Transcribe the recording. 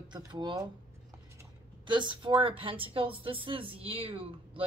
The Fool. This Four of Pentacles, this is you.